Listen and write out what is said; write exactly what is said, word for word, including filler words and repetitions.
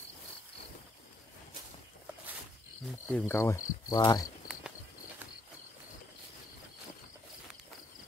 Chim câu rồi. Bye.